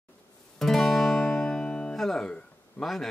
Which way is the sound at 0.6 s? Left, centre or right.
Centre.